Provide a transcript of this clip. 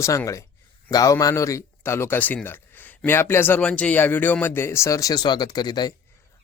सांगळे, गाव मानोरी, तालुका सिन्नर. मी आपल्या सर्वांचे या व्हिडिओमध्ये सहर्ष स्वागत करीत आहे.